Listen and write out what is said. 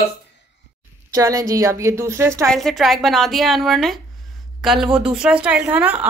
चलें जी, अब ये दूसरे स्टाइल से ट्रैक बना दिया है अनवर ने। कल वो दूसरा स्टाइल था ना,